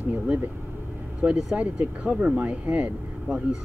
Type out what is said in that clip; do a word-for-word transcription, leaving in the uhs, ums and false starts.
Me a living. So I decided to cover my head while he.